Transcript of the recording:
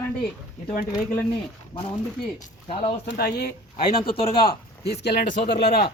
ఇటువంటి వెహికల్ అన్నీ మన ముందుకి చాలా వస్తుంటాయి. అయినంత త్వరగా తీసుకెళ్ళండి సోదరులారా.